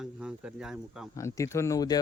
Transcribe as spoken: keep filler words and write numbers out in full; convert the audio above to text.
हां, करंजा आहे मुक्काम. आणि तिथून उद्या.